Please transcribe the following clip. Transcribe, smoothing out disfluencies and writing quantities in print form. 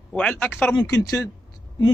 وعلى الأكثر ممكن.